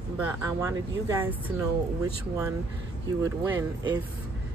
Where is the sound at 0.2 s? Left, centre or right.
Centre.